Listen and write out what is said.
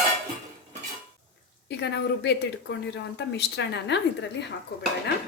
ಈಗ ನಾವು ರುಬ್ಬಿ ಎತ್ತಿಟ್ಕೊಂಡಿರೋವಂಥ ಮಿಶ್ರಣನ ಇದರಲ್ಲಿ ಹಾಕೋಬಿಡೋಣ.